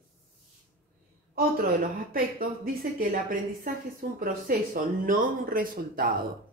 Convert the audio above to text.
Otro de los aspectos dice que el aprendizaje es un proceso, no un resultado.